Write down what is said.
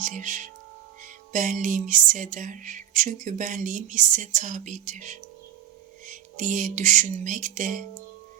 Benliğim hisseder çünkü benliğim hisse tabidir diye düşünmek de.